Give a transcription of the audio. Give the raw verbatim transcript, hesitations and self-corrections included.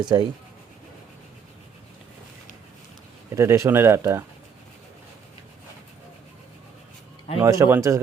চাই। এটা রেশনের আটা, নয়শো পঞ্চাশ।